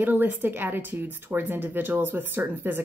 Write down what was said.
Fatalistic attitudes towards individuals with certain physical